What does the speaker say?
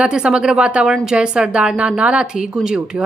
જેનાથી સમગ્ર વાતાવરણ જય સરદારના નારાથી ગુંજી ઉઠ્યું.